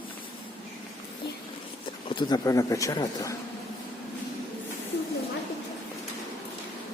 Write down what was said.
Отут, напевно, печера то. Тут нема.